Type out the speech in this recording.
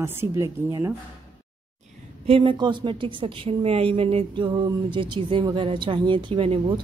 मुनासिब लगी है ना। फिर मैं कॉस्मेटिक सेक्शन में आई, मैंने जो मुझे चीज़ें वगैरह चाहिए थी मैंने वो।